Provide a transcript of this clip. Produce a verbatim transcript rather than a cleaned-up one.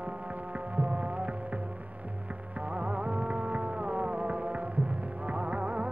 (no speech)